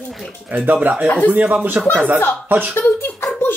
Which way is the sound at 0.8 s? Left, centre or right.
Right.